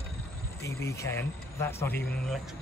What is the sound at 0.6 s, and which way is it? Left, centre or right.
Speech, centre.